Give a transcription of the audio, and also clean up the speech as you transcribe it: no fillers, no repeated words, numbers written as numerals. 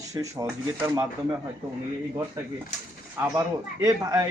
সেই সহযোগিতার মাধ্যমে হয়তো উনি এই ঘরটাকে আবারও।